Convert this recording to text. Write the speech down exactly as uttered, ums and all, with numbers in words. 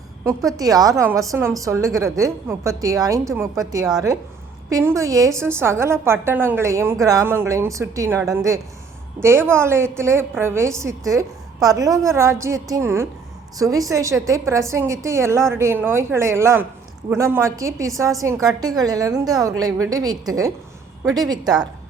முப்பத்தி ஆறாம் வசனம் சொல்லுகிறது, முப்பத்தி ஐந்து முப்பத்தி ஆறு, பின்பு இயேசு சகல பட்டணங்களையும் கிராமங்களையும் சுற்றி நடந்து தேவாலயத்திலே பிரவேசித்து பரலோக ராஜ்யத்தின் சுவிசேஷத்தை பிரசங்கித்து எல்லாருடைய நோய்களை எல்லாம் குணமாக்கி பிசாசின் கட்டுகளிலிருந்து அவர்களை விடுவித்து விடுவித்தார்.